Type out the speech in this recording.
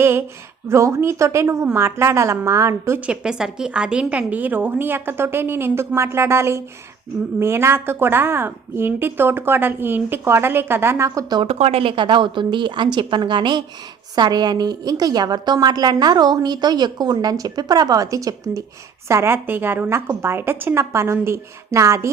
రోహిణితోటే నువ్వు మాట్లాడాలమ్మా అంటూ చెప్పేసరికి, అదేంటండి రోహిణి అక్కతోటే నేను ఎందుకు మాట్లాడాలి, మీనా అక్క కూడా ఇంటి తోటికోడలు, ఇంటి కోడలే కదా, నాకు తోటికోడలే కదా అవుతుంది అని చెప్పనగానే సరే అని ఇంకా ఎవరితో మాట్లాడినా రోహిణితో ఎక్కువ ఉండని చెప్పి ప్రభావతి చెప్తుంది. సరే అత్తయ్య గారు, నాకు బయట చిన్న పనుంది, నాది.